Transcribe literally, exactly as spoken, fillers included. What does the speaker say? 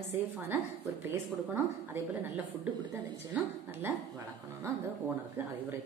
சேஃபான ஒரு பிளேஸ் கொடுக்கணும். அதே போல நல்ல ஃபுட்டு கொடுத்து அதை என்ன செய்யணும், நல்லா வளர்க்கணும்னு அந்த ஓனருக்கு அறிவுரை.